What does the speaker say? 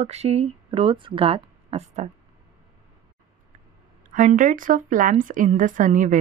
पक्षी रोज गात असतात. Hundreds of lambs in the sunny.